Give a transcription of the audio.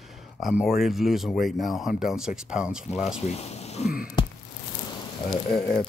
I'm already losing weight now. I'm down 6 pounds from last week.